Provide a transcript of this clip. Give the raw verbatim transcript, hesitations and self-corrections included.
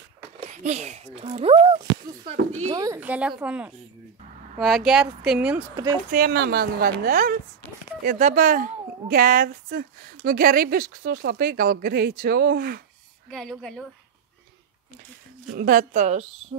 Turiu du telefonus. Va, gers kaimynas prisėmė man vandens ir dabar gersi. Nu gerai, biškį sušlapai, gal greičiau. Galiu, galiu. Bet aš.